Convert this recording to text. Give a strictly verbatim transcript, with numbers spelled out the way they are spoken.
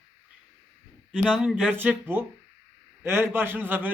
İnanın gerçek bu. Eğer başınıza böyle